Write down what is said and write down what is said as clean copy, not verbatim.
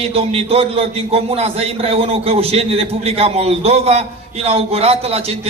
Domnitorilor din Comuna Zaim, Raionul Căușeni, Republica Moldova, inaugurată la centenar.